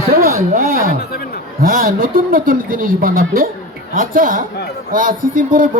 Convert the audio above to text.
সবাই হ্যাঁ, নতুন নতুন জিনিস বানাবে। আচ্ছা, সিসিমপুরে।